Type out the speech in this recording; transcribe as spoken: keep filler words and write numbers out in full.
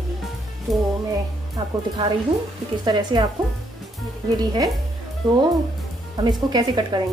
तो मैं आपको दिखा रही हूँ कि किस तरह से आपको ये ली है, तो हम इसको कैसे कट करेंगे।